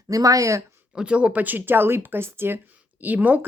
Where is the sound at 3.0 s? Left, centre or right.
Right.